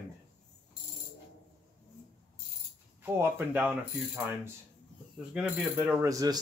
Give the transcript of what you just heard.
Go up and down a few times. There's going to be a bit of resistance.